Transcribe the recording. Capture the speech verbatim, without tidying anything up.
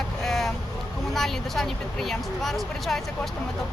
Е, Комунальні державні підприємства розпоряджаються коштами, то